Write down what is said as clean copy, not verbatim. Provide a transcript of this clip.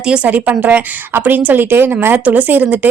சரி பண்றேன் அப்படின்னு சொல்லிட்டு நம்ம துளசி இருந்துட்டு.